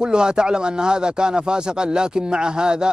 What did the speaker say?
كلها تعلم أن هذا كان فاسقا، لكن مع هذا.